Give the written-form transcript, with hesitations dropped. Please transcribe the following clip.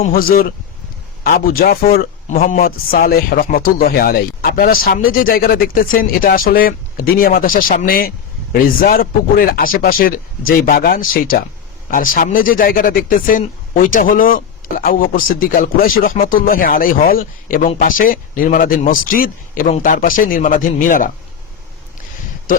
হুজুর আবু জাফর মোহাম্মদ সালেহ রহমতুল্লাহ আলাই। আপনারা সামনে যে জায়গাটা দেখতেছেন এটা আসলে দিনিয়া মাদ্রাসার সামনে রিজার্ভ পুকুরের আশেপাশের যেই বাগান সেইটা। আর সামনে যে জায়গাটা দেখতেছেন ওইটা হলো আবু বকর সিদ্দিক আল কুরাইশি রহমতুল্লাহ আলাই হল এবং পাশে নির্মাণাধীন মসজিদ এবং তার পাশে নির্মাণাধীন মিনারা। তো।